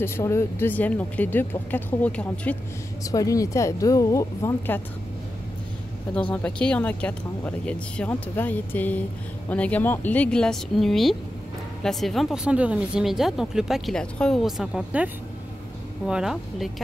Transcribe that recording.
Sur le deuxième, donc les deux pour 4,48 €, soit l'unité à 2,24 €. Dans un paquet, il y en a 4. Hein. Voilà, il y a différentes variétés. On a également les glaces nuit. Là, c'est 20% de remise immédiate. Donc le pack, il est à 3,59 €. Voilà, les